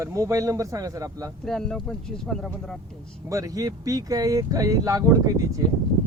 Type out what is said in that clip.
Mobile number सांगा sir आपला. 9325151588. बरं, हे पीक आहे, हे काही लागवड कधीची आहे?